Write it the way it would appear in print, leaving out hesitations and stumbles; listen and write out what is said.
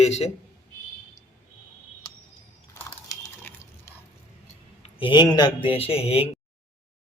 છે. હિંગ નાખી દઈએ છીએ, હિંગ.